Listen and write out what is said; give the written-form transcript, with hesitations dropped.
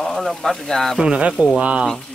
Nó bắt gà. Nws qaib qus.